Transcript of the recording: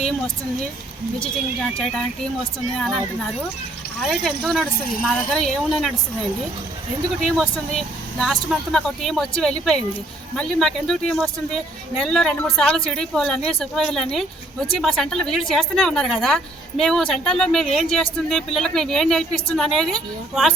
Team వస్తుంది, visiting చేయడానికి team వస్తుంది అని అంటున్నారు. అదైతే ఎంతో నడుస్తుంది. మా దగ్గర ఏమున్నా నడుస్తుంది అండి. ఎందుకు టీం వస్తుంది? లాస్ట్ మంత్ మాకు టీం వచ్చి వెళ్ళిపోయింది. మళ్ళీ మాకు ఎందుకు టీం వస్తుంది? నెలలో 2-3 సార్లు సిడిపోలని, సూపర్వైజర్లని వచ్చి మా సెంటర్లో విజిట్ చేస్తూనే ఉన్నారు కదా. మేము సెంటర్లో మేము ఏం చేస్తుంది, పిల్లలకు మేము ఏం నేర్పిస్తుంది అనేది.